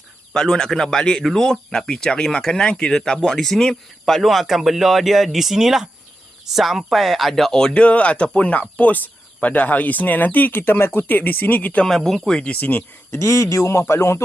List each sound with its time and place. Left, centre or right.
0.3 s speech: centre
11.9 s speech: centre
12.5 s speech: left
13.1 s a man's voice: left